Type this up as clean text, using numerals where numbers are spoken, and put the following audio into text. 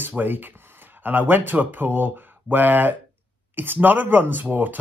Week, and I went to a pool where it's not a runs water.